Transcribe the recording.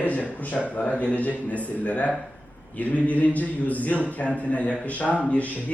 Gelecek kuşaklara, gelecek nesillere 21. Yüzyıl kentine yakışan bir şehir.